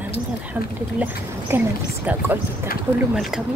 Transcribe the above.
ነኝ አልሐምዱሊላህ። ከእናንተስ ጋር ቆይታ ሁሉ መልካም ነው?